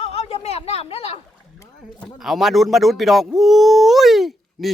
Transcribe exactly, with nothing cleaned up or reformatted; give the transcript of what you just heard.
เอาเอาอย่าแมบน้ำได้ล่ะ เอามาดุนมาดุนพี่น้องวุ้ย